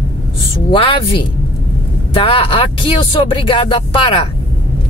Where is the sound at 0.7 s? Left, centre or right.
Centre.